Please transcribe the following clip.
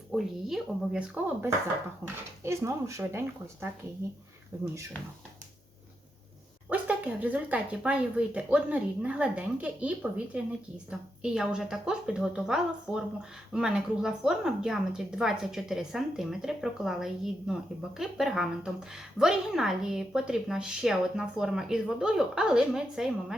Олії, обов'язково без запаху. І знову швиденько ось так її вмішую. Ось таке в результаті має вийти однорідне, гладеньке і повітряне тісто. І я вже також підготувала форму. У мене кругла форма в діаметрі 24 см, проклала її дно і боки пергаментом. В оригіналі потрібна ще одна форма із водою, але ми цей момент